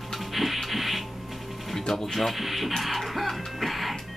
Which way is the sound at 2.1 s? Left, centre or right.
Centre.